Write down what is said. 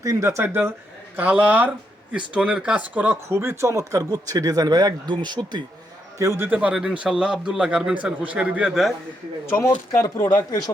তিনটা চারটা কালার, স্টোনের কাজ করা, খুবই চমৎকার গুচ্ছি ডিজাইন ভাই, একদম সুতি, কেউ দিতে পারেন ইনশাল্লাহ। আব্দুল্লাহ গার্মেন্টস এন্ড হুঁশিয়ারি দিয়ে দেয় চমৎকার প্রোডাক্ট। এইসব।